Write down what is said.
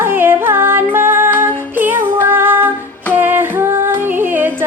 ผ่านมา เพียงว่าแค่ให้ใจ